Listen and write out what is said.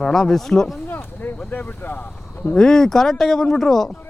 ರಣ ಬಿಸಿಲು. ಈ ಕರೆಕ್ಟಾಗೆ ಬಂದ್ಬಿಟ್ರು.